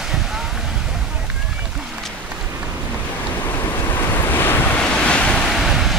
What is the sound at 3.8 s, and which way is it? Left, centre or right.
Waves, left.